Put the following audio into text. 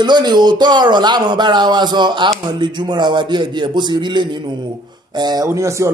Lónìí, òótọ́ ọ̀rọ̀ láàmú bára wa sọ, àmọ́ lejú mọ́ra wa díẹ̀díẹ̀ bó ṣe rí lé nínú o. Oníyànṣẹ́.